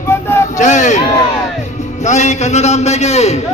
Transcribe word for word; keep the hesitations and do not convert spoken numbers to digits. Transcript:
ಜೈ ತಾಯಿ ಕನ್ನಡಾಂಬೆಗೆ.